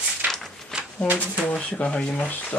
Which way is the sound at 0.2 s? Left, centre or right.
Right.